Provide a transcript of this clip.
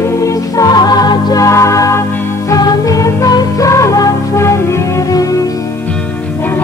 Saja sambil berjalan sendiri.